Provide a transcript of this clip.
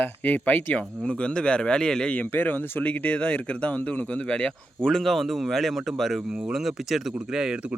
ஏய் பைத்தியம், உனக்கு வந்து வேறு வேலையே இல்லையா? என் பேரை வந்து சொல்லிக்கிட்டே தான் இருக்கிறது தான் வந்து உனக்கு வந்து வேலையா? ஒழுங்காக வந்து உன் வேலையை மட்டும் பாரு. ஒழுங்காக பிச்சை எடுத்து கொடுக்குறியா எடுத்து.